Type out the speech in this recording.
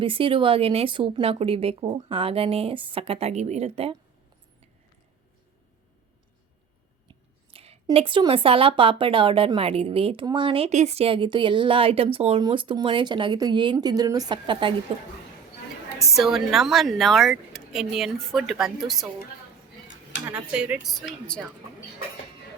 ಬಿಸಿ ಇರುವಾಗೇ ಸೂಪ್ನ ಕುಡಿಬೇಕು, ಆಗನೇ ಸಖತ್ತಾಗಿ ಇರುತ್ತೆ. ನೆಕ್ಸ್ಟು ಮಸಾಲ ಪಾಪಡ್ ಆರ್ಡರ್ ಮಾಡಿದ್ವಿ. ತುಂಬಾ ಟೇಸ್ಟಿಯಾಗಿತ್ತು. ಎಲ್ಲ ಐಟಮ್ಸ್ ಆಲ್ಮೋಸ್ಟ್ ತುಂಬಾ ಚೆನ್ನಾಗಿತ್ತು. ಏನು ತಿಂದ್ರೂ ಸಖತ್ತಾಗಿತ್ತು. ಸೊ ನಮ್ಮ north Indian food ಬಂತು. ಸೊ ನನ್ನ ಫೇವ್ರೆಟ್ ಸ್ವೀಟ್ ಜಾಮೂನ್.